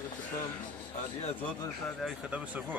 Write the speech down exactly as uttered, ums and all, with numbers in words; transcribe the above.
העלייה הזאת הייתה העלייה היחידה בשבוע.